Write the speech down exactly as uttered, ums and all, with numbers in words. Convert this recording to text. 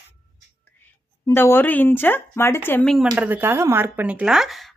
இந்த ஒரு இன்ச்சை மடித்து எம்மிங் பண்ணுறதுக்காக மார்க் பண்ணிக்கலாம்.